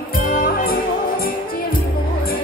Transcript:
Có lúa chim vui.